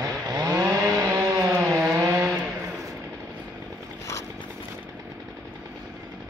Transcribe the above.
(no speech)